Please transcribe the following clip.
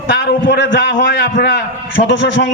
তার উপরে যা হয় আপনারা সদস্য।